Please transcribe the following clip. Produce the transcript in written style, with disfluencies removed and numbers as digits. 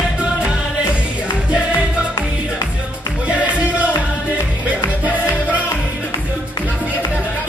Oye, vecino, vente para celebrar. La fiesta está.